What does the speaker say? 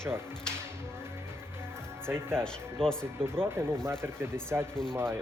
Цей теж досить добротний, ну, метр 50 він має.